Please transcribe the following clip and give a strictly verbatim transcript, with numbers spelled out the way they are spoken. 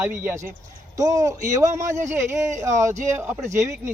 આવી ગયા છે. તો એવામાં જે છે એ અ, જે આપણે જૈવિકની.